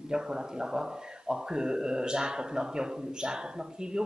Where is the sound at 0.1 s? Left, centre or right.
Centre.